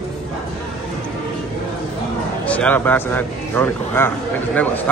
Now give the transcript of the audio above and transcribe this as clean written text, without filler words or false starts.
Shadow boxing that Golden Corral. Niggas never stop.